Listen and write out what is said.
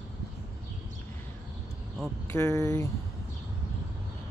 Okay.